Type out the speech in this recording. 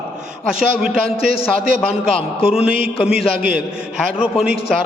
अशा विटांचे साधे बांधकाम करूनही कमी जागेत हायड्रोपोनिक्सचा.